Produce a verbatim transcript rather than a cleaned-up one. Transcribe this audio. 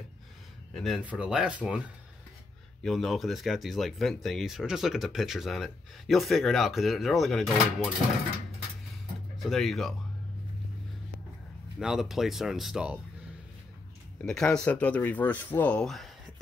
And then for the last one, you'll know 'cause it's got these like vent thingies, or just look at the pictures on it. You'll figure it out 'cause they're, they're only gonna go in one way. So there you go. Now the plates are installed. And the concept of the reverse flow